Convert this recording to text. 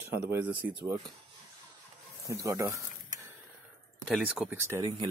Otherwise the seats work. It's got a telescopic steering,